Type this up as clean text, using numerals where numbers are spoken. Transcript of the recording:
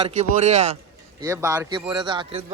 बारकी पोऱ्या, हे बारकी पोऱ्याचा आखरीत.